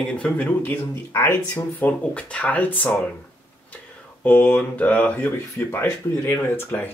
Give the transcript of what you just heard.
In 5 Minuten geht es um die Addition von Oktalzahlen. Und hier habe ich 4 Beispiele, die reden wir jetzt gleich